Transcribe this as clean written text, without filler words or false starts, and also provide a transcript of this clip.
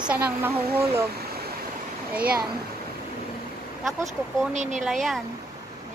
Isa nang mahuhulog. Ayan. Tapos kukunin nila yan.